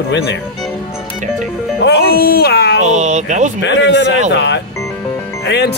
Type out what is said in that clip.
Win there. Can't take it. Oh, wow. That was more better than I thought. And